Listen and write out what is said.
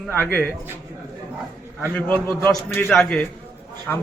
আগে আমি বলবো 10 মিনিট আগে।